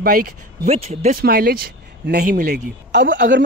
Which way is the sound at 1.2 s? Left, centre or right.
Right.